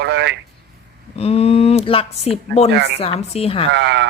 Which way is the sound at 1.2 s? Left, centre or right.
Left.